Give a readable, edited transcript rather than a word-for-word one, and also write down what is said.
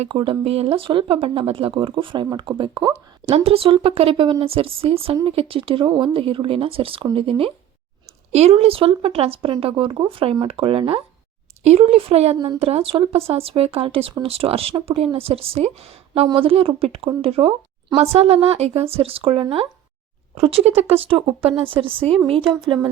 ಗೋಡಂಬಿ ಎಲ್ಲ ಸ್ವಲ್ಪ ಬಣ್ಣ ಬದಲಾಗೋವರೆಗೂ ಫ್ರೈ ಮಾಡ್ಕೋಬೇಕು. ನಂತರ ಸ್ವಲ್ಪ ಕರಿಬೇವನ್ನು ಸೇರಿಸಿ ಸಣ್ಣ ಹೆಚ್ಚಿಟ್ಟಿರೋ ಒಂದು ಈರುಳ್ಳಿನ ಸೇರಿಸ್ಕೊಂಡಿದ್ದೀನಿ. ಈರುಳ್ಳಿ ಸ್ವಲ್ಪ ಟ್ರಾನ್ಸ್ಪರೆಂಟ್ ಆಗೋವರೆಗೂ ಫ್ರೈ ಮಾಡ್ಕೊಳ್ಳೋಣ. ಈರುಳ್ಳಿ ಫ್ರೈ ಆದ ನಂತರ ಸ್ವಲ್ಪ ಸಾಸಿವೆ, 1/4 ಟೀ ಸ್ಪೂನಷ್ಟು ಅರಿಶಿನ ಪುಡಿಯನ್ನು ಸೇರಿಸಿ ನಾವು ಮೊದಲೇ ರುಬ್ಬಿಟ್ಕೊಂಡಿರೋ ಮಸಾಲನ ಈಗ ಸೇರಿಸ್ಕೊಳ್ಳೋಣ. ರುಚಿಗೆ ತಕ್ಕಷ್ಟು ಉಪ್ಪನ್ನು ಸೇರಿಸಿ ಮೀಡಿಯಮ್ ಫ್ಲೇಮಲ್ಲಿ.